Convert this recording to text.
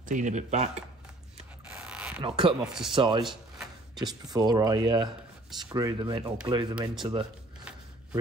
Denib it back, and I'll cut them off to size just before I screw them in or glue them into the